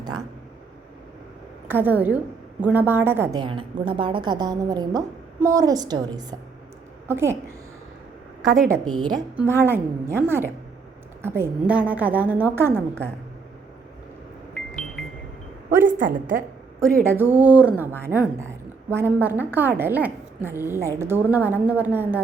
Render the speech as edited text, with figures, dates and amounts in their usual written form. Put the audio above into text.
കഥ ഒരു ഗുണപാഠ കഥയാണ്. ഗുണപാഠ കഥ എന്ന് പറയുമ്പോൾ moral stories. Okay, കഥയുടെ പേര് വളഞ്ഞ മരം. അപ്പോൾ എന്താണ് ആ കഥ എന്ന് നോക്കാം നമുക്ക്. ഒരു സ്ഥലത്ത് ഒരു ഇടതൂർന്ന വനം ഉണ്ടായിരുന്നു. വനം പറഞ്ഞാൽ കാട് അല്ലേ? നല്ല ഇടതൂർന്ന വനം എന്ന് പറഞ്ഞാൽ എന്താ?